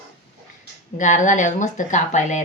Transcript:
गार झाल्यावर मस्त कापायला.